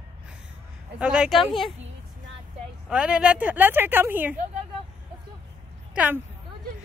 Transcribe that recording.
Okay, come here. It's not tasty. Oh, let her come here. Go, go, go. Let's go. Come. Go, Ginger.